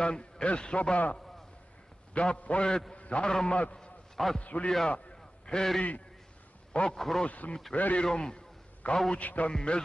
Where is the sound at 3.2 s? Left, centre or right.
Centre.